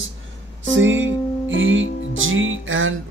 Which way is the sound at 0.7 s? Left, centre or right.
Right.